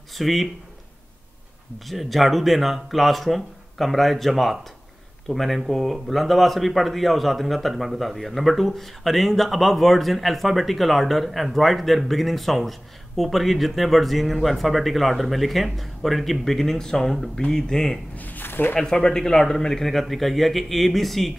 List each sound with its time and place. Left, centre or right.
0.2 s speech: centre
1.9 s speech: centre
18.1 s a sound: left
18.8 s speech: centre